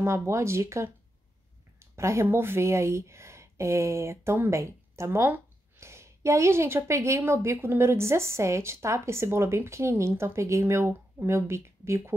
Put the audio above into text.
Uma boa dica pra remover aí também, tá bom? E aí, gente, eu peguei o meu bico número 17, tá? Porque esse bolo é bem pequenininho, então eu peguei o meu bico.